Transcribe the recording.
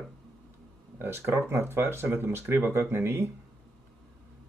Skrárnar tvær sem við ætlum að skrifa gögnin í.